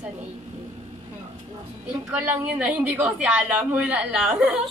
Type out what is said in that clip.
2018. Think ko lang yun ah, hindi ko kasi alam. Hula lang.